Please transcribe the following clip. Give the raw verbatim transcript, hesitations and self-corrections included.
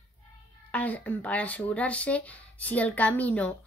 Para asegurarse si el camino.